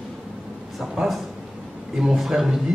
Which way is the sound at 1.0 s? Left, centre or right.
Centre.